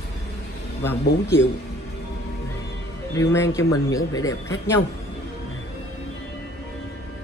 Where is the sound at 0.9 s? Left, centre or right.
Centre.